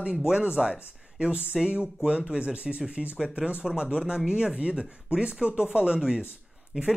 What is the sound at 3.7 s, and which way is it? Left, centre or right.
Speech, centre.